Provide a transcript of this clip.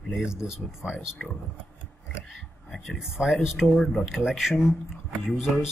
Replace this with Firestore. Actually, Firestore.collection users.